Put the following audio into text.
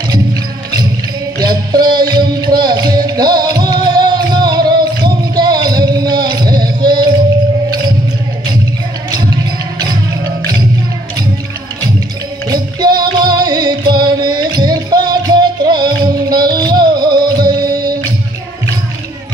എത്രയും പ്രസിദ്ധമായ നാറത്തും ചാലെന്ന ദേശേ കൃത്യമായി പണി തീർത്ത ക്ഷേത്രമുണ്ടല്ലോ.